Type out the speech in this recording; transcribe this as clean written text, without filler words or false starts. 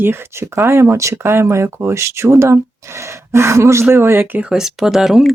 Їх чекаємо, чекаємо якогось чуда, можливо, якихось подарунків.